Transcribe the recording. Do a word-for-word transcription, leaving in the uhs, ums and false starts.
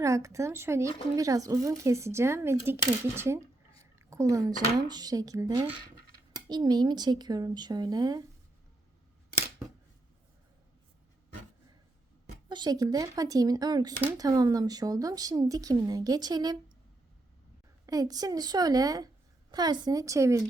Bıraktım. Şöyle ipimi biraz uzun keseceğim ve dikmek için kullanacağım. Şu şekilde ilmeğimi çekiyorum şöyle. Bu şekilde patiğimin örgüsünü tamamlamış oldum. Şimdi dikimine geçelim. Evet, şimdi şöyle tersini çevirdim.